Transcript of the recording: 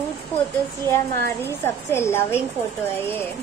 Photo ये हमारी सबसे लविंग फोटो है ये।